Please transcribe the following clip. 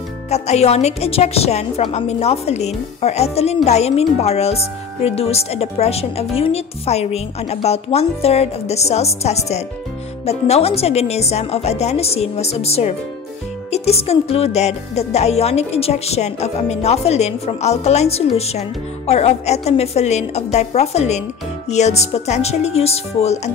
Cationic ejection from aminophylline or ethylene diamine barrels produced a depression of unit firing on about 1/3 of the cells tested, but no antagonism of adenosine was observed. It is concluded that the ionic ejection of aminophylline from alkaline solution or of etamiphylline of diprophylline yields potentially useful